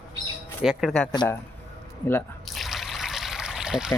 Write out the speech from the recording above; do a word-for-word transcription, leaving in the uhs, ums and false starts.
ఎక్కడికక్కడ ఇలా పెట్టండి.